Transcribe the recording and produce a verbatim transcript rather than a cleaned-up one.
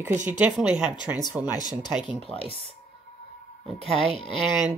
Because you definitely have transformation taking place. Okay, and